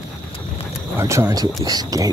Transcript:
Are trying to escape.